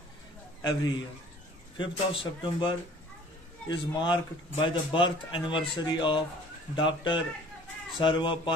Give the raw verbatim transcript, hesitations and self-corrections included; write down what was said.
Every year. fifth of September is marked by the birth anniversary of Doctor Sarvepalli.